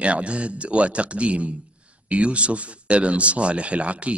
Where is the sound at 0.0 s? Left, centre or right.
Right.